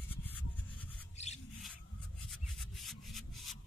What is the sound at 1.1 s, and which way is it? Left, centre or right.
Rub, centre.